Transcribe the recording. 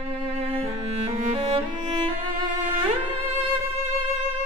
(no speech)